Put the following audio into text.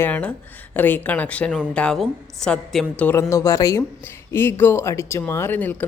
Reconnection ഉണ്ടാവും. സത്യം തുറന്നു പറയും. ഈഗോ അടിച്ചു മാറി നിൽക്കുന്ന.